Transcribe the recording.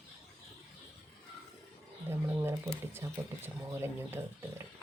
ഇത് നമ്മളിങ്ങനെ പൊട്ടിച്ചാൽ പൊട്ടിച്ച പോലെ ഇനിയും തീർത്ത് വരും.